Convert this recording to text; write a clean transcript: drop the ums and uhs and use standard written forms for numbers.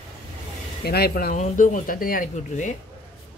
ஏன்னா இப்போ நான் வந்து உங்களுக்கு தனித்தனியாக அனுப்பி விட்ருவேன்.